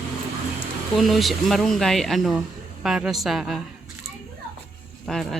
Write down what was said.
Puno siya, marunggay ano para sa.